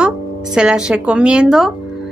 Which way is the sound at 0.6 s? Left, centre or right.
Centre.